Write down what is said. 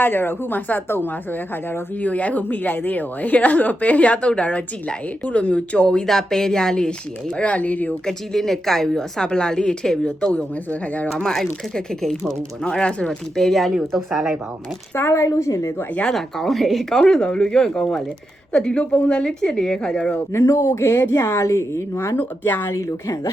အဲ့ကြတော့အခုမှစသုပ်မှာဆိုတဲ့ခါကျတော့ဗီဒီယိုရိုက်ဖို့မိလိုက်သေးတယ်ပေါ့။အဲ့ဒါဆိုပဲပြားသုပ်တာတော့ကြည့်လိုက်။ခုလိုမျိုးကြော်ပြီးသားပဲပြားလေးရှိရဲ့။အဲ့ဒါလေးတွေကိုကကြီးလေးနဲ့ကိုက်ပြီးတော့အစာပလာလေးတွေထည့်ပြီးတော့သုပ်ရုံပဲဆိုတဲ့ခါကျတော့အမအဲ့လိုခက်ခက်ခက်ခဲမဟုတ်ဘူးပေါ့နော်အဲ့ဒါဆိုတော့ဒီပဲပြားလေးကိုသုပ်စားလိုက်ပါအောင်မယ်စားလိုက်လို့ရှိရင်လေသူကအရသာကောင်းတယ်ကောင်းတယ်ဆိုတော့ဘယ်လိုပြောရင်ကောင်းပါလဲ။သူဒီလိုပုံစံလေးဖြစ်နေတဲ့ခါကျတော့နနိုခဲပြားလေးနွားနို့အပြားလေးလိုခံစား။